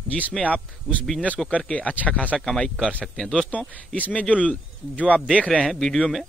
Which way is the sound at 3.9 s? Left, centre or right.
Left.